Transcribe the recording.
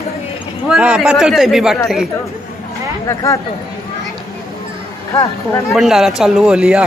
हाँ, पत्थर ते भी बांटेगी। रखा तो। भंडारा चालू हो लिया।